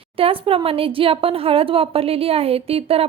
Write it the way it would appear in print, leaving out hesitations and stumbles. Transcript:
त्याचप्रमाणे जी आपण हळद वापरलेली आहे ती तर.